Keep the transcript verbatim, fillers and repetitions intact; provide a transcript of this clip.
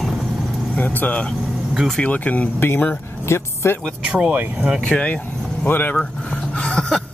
That's a goofy looking Beamer. Get fit with Troy. Okay, whatever.